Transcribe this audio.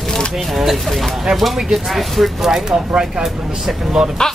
Now when we get to the fruit break, I'll break open the second lot of.